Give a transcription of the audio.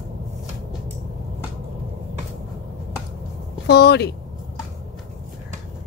40.